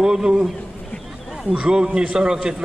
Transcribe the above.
Году у жовтні 44.